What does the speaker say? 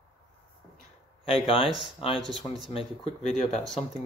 Hey guys, I just wanted to make a quick video about something